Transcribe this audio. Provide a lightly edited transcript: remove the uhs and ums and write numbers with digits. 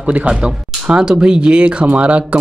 आपको दिखाता हूँ। हाँ तो भाई ये एक हमारा।